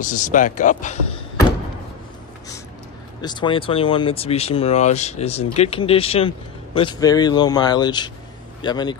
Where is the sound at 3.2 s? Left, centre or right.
Centre.